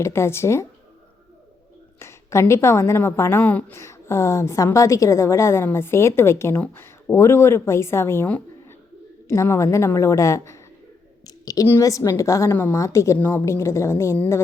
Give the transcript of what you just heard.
எடுத்தாச்சு. கண்டிப்பாக வந்து நம்ம பணம் சம்பாதிக்கிறத விட அதை நம்ம சேர்த்து வைக்கணும். ஒரு ஒரு பைசாவையும் நம்ம வந்து நம்மளோட இன்வெஸ்ட்மெண்ட்டுக்காக நம்ம மாற்றிக்கிறணும் அப்படிங்கிறதுல வந்து எந்த.